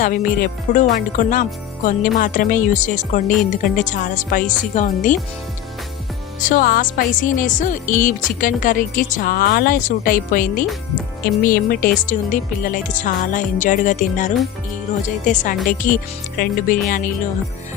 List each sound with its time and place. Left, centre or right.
0.0 s speech: left
6.4 s speech: left